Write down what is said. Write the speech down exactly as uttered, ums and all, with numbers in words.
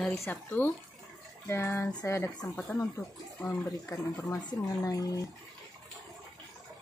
Hari Sabtu, dan saya ada kesempatan untuk memberikan informasi mengenai.